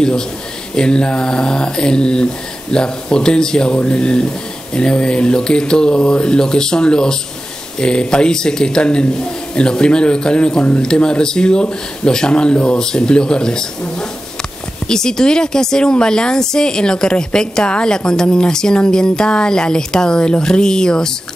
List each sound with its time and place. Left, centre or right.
0.7 s speech: centre